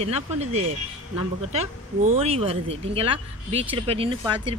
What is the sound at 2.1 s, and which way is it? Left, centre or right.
Speech, centre.